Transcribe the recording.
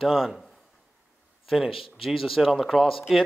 Done. Finished. Jesus said on the cross, "It